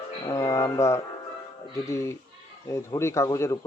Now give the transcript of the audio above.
আমরা যদি ধরি কাগজের উপর।